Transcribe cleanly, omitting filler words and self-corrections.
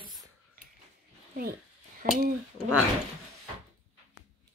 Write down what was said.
Wait, how do you What?